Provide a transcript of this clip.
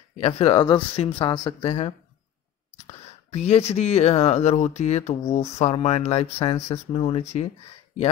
या फिर other streams आ सकते हैं। पीएचडी अगर होती है तो वो pharma and life sciences में होनी चाहिए, या।